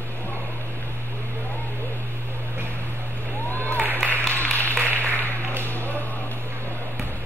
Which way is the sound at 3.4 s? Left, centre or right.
Left.